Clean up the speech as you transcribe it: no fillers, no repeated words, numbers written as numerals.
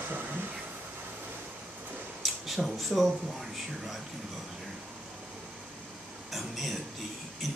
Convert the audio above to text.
So Philip Lawrence Sherrod Composer, amid the